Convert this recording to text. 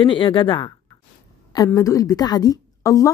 يا جدع. اما دوق البتاعه دي، الله.